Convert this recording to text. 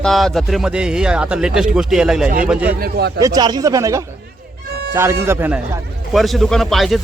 आता जत्रेमध्ये हे आता लेटेस्ट गोष्टी यायला लागल्या. हे म्हणजे हे चार्जिंगचा फॅन आहे का? चार्जिंगचा फॅन आहे. पर्स दुकानं पाहिजेच.